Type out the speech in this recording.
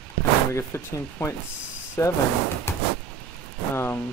And we get 15.7.